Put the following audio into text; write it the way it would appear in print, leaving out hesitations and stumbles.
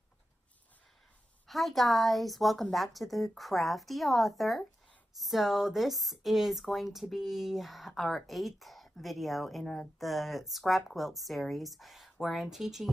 Hi guys, welcome back to the Crafty Author. So this is going to be our 8th video in the Scrap Quilt series where I'm teaching